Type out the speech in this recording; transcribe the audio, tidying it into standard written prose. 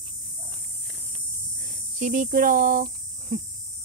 ちびくろ。